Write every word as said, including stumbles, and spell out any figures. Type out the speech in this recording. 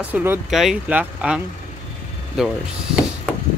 Sulod kay lock ang doors.